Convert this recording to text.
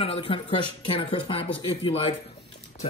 Another can of crushed pineapples if you like to